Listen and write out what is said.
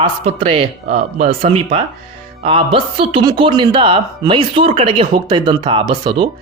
ಆಸ್ಪತ್ರೆ ಸಮೀಪ. ಆ ಬಸ್ಸು ತುಮಕೂರಿನಿಂದ ಮೈಸೂರು ಕಡೆಗೆ ಹೋಗ್ತಾ ಇದ್ದಂಥ ಬಸ್ ಅದು.